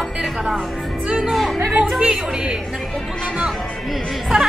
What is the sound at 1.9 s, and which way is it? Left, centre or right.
Speech, centre.